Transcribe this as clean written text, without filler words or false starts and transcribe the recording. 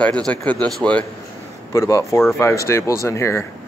Tight as I could this way. Put about 4 or 5 staples in here.